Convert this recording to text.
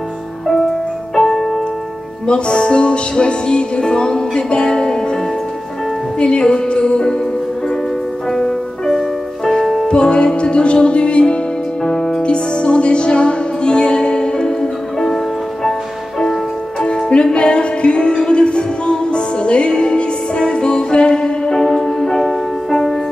Morceaux choisis de Van Weber et Léautaud, poètes d'aujourd'hui qui sont déjà d'hier. Le Mercure de France réunissait vos vers.